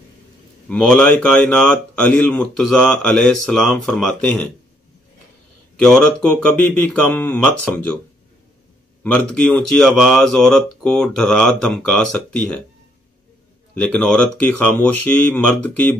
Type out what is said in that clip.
मौला कायनात अली मुर्तज़ा अलैहिस्सलाम फरमाते हैं कि औरत को कभी भी कम मत समझो। मर्द की ऊंची आवाज़ औरत को डरा धमका सकती है, लेकिन औरत की खामोशी मर्द की।